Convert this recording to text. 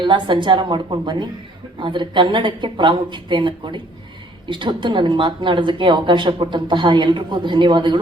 ಎಲ್ಲ ಸಂಚಾರ ಮಾಡ್ಕೊಂಡು ಬನ್ನಿ, ಆದರೆ ಕನ್ನಡಕ್ಕೆ ಪ್ರಾಮುಖ್ಯತೆಯನ್ನು ಕೊಡಿ. ಇಷ್ಟೊತ್ತು ನನಗೆ ಮಾತನಾಡೋದಕ್ಕೆ ಅವಕಾಶ ಕೊಟ್ಟಂತಹ ಎಲ್ರಿಗೂ ಧನ್ಯವಾದಗಳು.